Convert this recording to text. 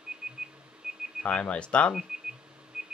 Timer is done.